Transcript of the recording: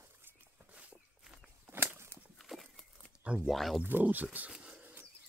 Are wild roses.